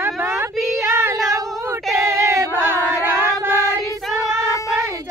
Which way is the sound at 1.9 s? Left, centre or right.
Right.